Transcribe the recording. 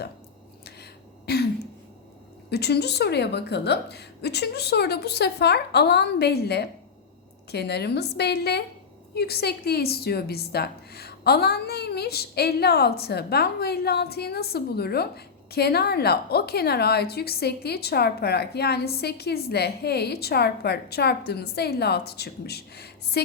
Üçüncü soruya bakalım. Üçüncü soruda bu sefer alan belli, kenarımız belli, yüksekliği istiyor bizden. Alan neymiş? 56. Ben bu 56'yı nasıl bulurum? Kenarla o kenara ait yüksekliği çarparak, yani 8 ile H'yi çarptığımızda 56 çıkmış.